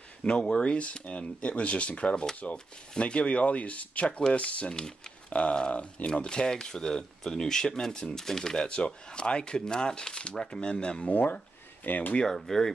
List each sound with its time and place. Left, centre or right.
0.4 s speech: left
8.6 s speech: left
11.1 s speech: left
12.3 s speech: centre